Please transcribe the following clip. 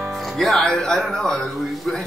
Yeah, I don't know. We